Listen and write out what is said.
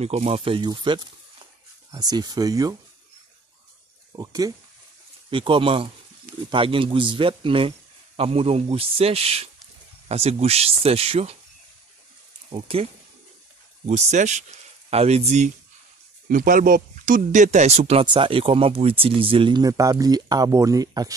Men kòman fèy yo fèt. Sa se fèy yo. Ok. Men kòman, pa gen gous vèt, men m ap montre w gous sèch. Sa se gous sèch yo. Ok. Gous sèch. Sa vle di, nou pral ba w tout detay sou plant sa e kòman pou itilize li, men pa bliye abòne ak.